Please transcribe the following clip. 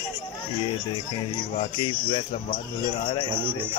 ये देखें जी, वाकई पूरा इस्लामाबाद नज़र आ रहा है यहाँ से।